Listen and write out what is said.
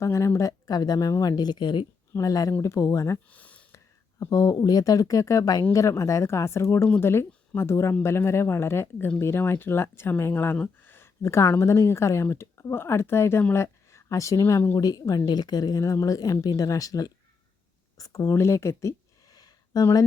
അങ്ങനെ നമ്മുടെ കവിത മാം വണ്ടിയിൽ കയറി നമ്മളെല്ലാവരും കൂടി പോവുകയാണ്. അപ്പോൾ ഉളിയത്തടുക്കൊക്കെ ഭയങ്കര, അതായത് കാസർഗോഡ് മുതൽ മധൂർ അമ്പലം വരെ വളരെ ഗംഭീരമായിട്ടുള്ള ചമയങ്ങളാണ്. ഇത് കാണുമ്പോൾ തന്നെ നിങ്ങൾക്ക് അറിയാൻ പറ്റും. അപ്പോൾ അടുത്തതായിട്ട് നമ്മളെ അശ്വിനി മാമും കൂടി വണ്ടിയിൽ കയറി. അങ്ങനെ നമ്മൾ MP international സ്കൂളിലേക്കെത്തി. നമ്മൾ.